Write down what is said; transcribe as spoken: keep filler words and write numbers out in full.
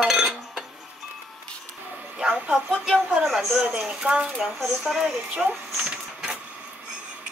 양파, 꽃양파를 만들어야 되니까 양파를 썰어야겠죠?